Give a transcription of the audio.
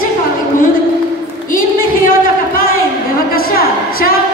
הריקוד עם מחיאות הכפיים, בבקשה.